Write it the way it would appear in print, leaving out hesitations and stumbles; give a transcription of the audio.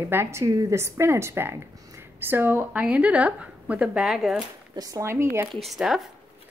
Back to the spinach bag. So I ended up with a bag of the slimy, yucky stuff.